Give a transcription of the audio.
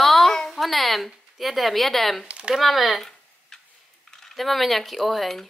No, honem, jedem, jedem. Kde máme nějaký oheň?